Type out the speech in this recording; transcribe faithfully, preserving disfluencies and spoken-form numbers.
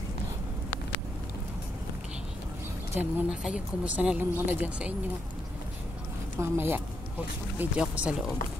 Okay. Diyan muna kayo. Kumusta na lang muna dyan sa inyo. Mamaya, video ako sa loob.